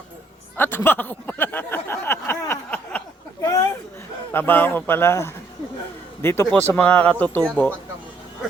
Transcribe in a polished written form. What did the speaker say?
Ah, tabako pala. Tabako pala. Dito po sa mga katutubo.